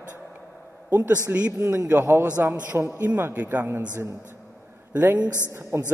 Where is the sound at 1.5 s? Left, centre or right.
Right.